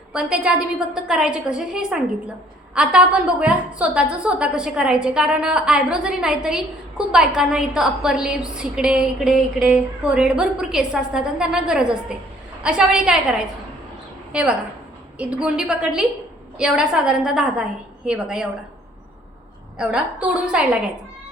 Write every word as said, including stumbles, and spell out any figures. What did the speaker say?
पण त्याच्या आधी मी फक्त करायचे कसे हे सांगितलं. आता आपण बघूया स्वतःचं स्वतः कसे करायचे, कारण आयब्रो जरी नाही तरी खूप बायकांना इथं अप्पर लिप्स, इकडे इकडे इकडे, फोरहेड भरपूर केस असतात आणि त्यांना गरज असते. अशा वेळी काय करायचं? हे बघा, इथं गुंडी पकडली, एवढा साधारणतः धागा आहे. हे बघा, एवढा एवढा तोडून साईडला घ्यायचा.